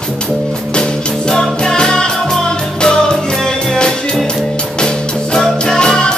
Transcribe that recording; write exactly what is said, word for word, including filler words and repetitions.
Some kind of wonderful, yeah, yeah, yeah. Some kind.